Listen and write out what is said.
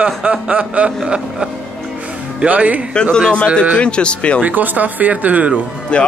Ja, hé, kunt u nog met de kreuntjes spelen? Wie kost dat? €40. Ja.